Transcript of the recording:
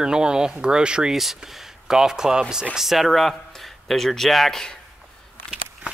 Normal groceries, golf clubs, etc. There's your jack.